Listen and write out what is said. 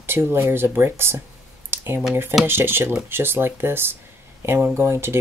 Two layers of bricks. And when you're finished, it should look just like this. And what I'm going to do